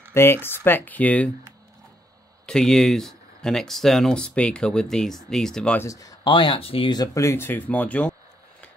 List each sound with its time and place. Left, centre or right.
0.1 s speech: left
2.4 s speech: centre
5.9 s speech: left
6.2 s speech: left
7.2 s speech: left; by 8.2 s centre